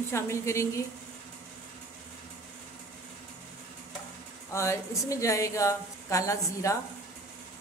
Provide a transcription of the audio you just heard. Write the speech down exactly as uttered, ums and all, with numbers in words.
शामिल करेंगे और इसमें जाएगा काला ज़ीरा।